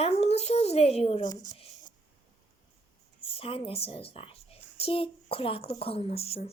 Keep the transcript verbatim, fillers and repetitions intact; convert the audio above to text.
Ben buna söz veriyorum. Sen de söz ver ki kuraklık olmasın.